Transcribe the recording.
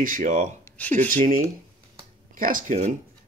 Y'all. Dratini, Cascoon,